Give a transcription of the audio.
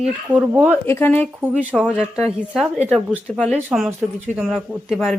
করব। এখানে খুবই সহজ একটা হিসাব, এটা বুঝতে পারলে সমস্ত কিছুই তোমরা করতে পারবে।